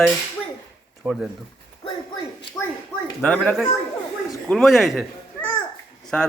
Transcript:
છોડ દે તું. દાદા બેટા કઈ સ્કૂલમાં જાય છે? સારું.